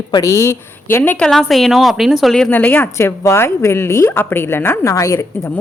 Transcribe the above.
இப்படி என்னைக்கெல்லாம் செய்யணும் அப்படின்னு சொல்லியிருந்தேன் இல்லையா? செவ்வாய், வெள்ளி, அப்படி இல்லைன்னா ஞாயிறு, இந்த